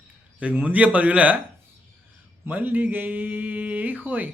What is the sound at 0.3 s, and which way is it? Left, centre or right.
Speech, right.